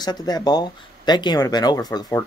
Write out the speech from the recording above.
Intercepted that ball, that game would have been over for the